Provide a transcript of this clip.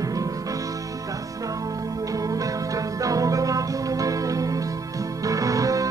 Tas nav Dievs, kas Daugavā plūst.